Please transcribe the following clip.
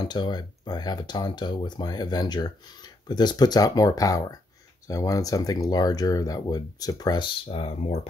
I have a Tonto with my Avenger, but this puts out more power. So I wanted something larger that would suppress more.